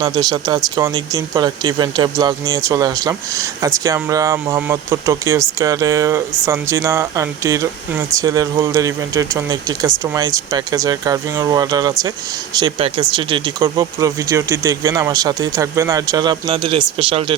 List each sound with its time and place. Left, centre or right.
0.0 s speech: centre